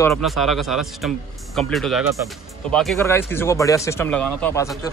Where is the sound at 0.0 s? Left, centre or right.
Centre.